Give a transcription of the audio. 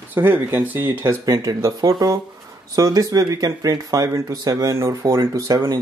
So here we can see it has printed the photo. So this way we can print 5 into 7 or 4 into 7.